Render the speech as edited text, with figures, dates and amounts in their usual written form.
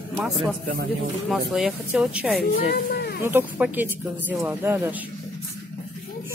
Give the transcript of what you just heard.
Масло. Где тут масло? Я хотела чай взять. Но только в пакетиках взяла, да, Даша?